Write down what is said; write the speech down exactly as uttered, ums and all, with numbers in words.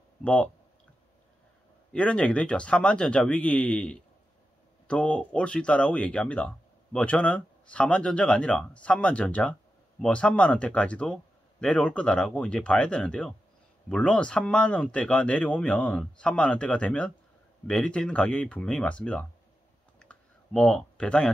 뭐 이런 얘기도 있죠. 사만전자 위기도 올 수 있다라고 얘기합니다. 뭐 저는 사만전자가 아니라 삼만전자, 뭐 삼만 원대까지도 내려올 거다라고 이제 봐야 되는데요. 물론 삼만 원대가 내려오면, 삼만 원대가 되면 메리트 있는 가격이 분명히 맞습니다. 뭐 배당이